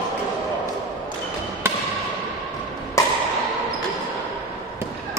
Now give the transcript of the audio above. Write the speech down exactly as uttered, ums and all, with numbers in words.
(no speech)